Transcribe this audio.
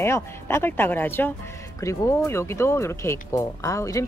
따글따글하죠? 그리고 여기도 이렇게 있고, 아우, 이런.